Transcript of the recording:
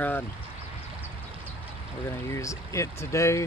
Rod. We're gonna use it today.